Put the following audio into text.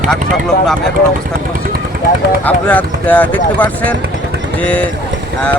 ঘাট সংলগ্ন আমি এখন অবস্থান করছি। আপনারা দেখতে পাচ্ছেন যে।